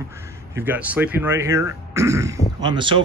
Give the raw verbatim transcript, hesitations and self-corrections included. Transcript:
You've got sleeping right here on the sofa.